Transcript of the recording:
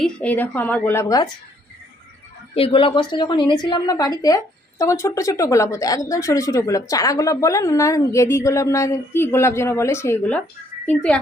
এই দেখো আমার গোলাপ গাছ। এই গোলাপ গাছটা যখন এনেছিলাম না বাড়িতে, তখন ছোট্ট ছোট্ট গোলাপ হতো, একদম ছোটো ছোটো গোলাপ, চারা গোলাপ বলে না, না গেদি গোলাপ না কি গোলাপ যেন বলে সেই গোলাপ। কিন্তু।